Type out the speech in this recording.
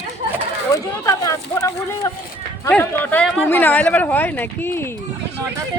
ওই জন্য তো আমি আসবো না বলেই আমি 9টায় আমার। তুমি না এলে আবার হয় নাকি? 9টাতে।